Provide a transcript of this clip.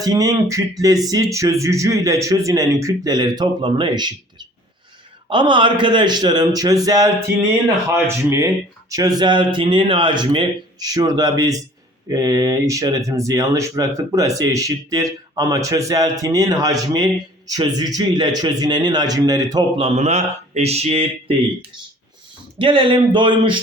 Çözeltinin kütlesi çözücü ile çözünenin kütleleri toplamına eşittir. Ama arkadaşlarım çözeltinin hacmi şurada biz işaretimizi yanlış bıraktık. Burası eşittir. Ama çözeltinin hacmi çözücü ile çözünenin hacimleri toplamına eşit değildir. Gelelim doymuş.